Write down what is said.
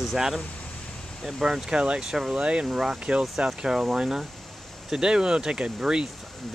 This is Adam at Burns Cadillac Chevrolet in Rock Hill, South Carolina. Today we're going to take a brief